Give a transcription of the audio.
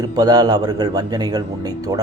இருப்பதால் அவர்கள் வஞ்சனைகள் உன்னை தொட.